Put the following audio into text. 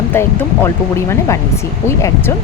তাই একদম অল্প পরিমাণে বানিয়েছি, ওই একজন।